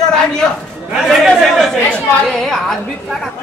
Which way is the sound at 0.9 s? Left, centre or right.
Centre.